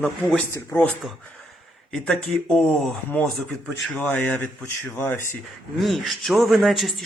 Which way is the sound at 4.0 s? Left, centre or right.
Left.